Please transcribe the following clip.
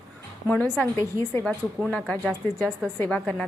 म्हणून सांगते, ही सेवा चुकवू नका, जास्तीत जास्त सेवा करण्याचा.